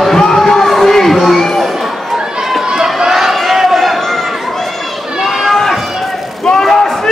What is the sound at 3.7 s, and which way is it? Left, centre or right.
Run, centre.